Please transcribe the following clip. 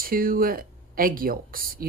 2 egg yolks. You